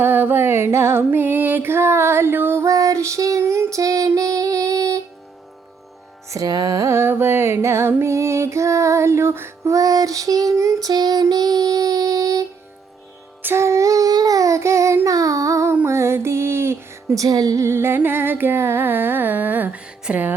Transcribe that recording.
శ్రావణ మేఘాలు వర్షించెనే, శ్రావణ మేఘాలు వర్షించెనే, చల్లగా నామది జల్లనగా.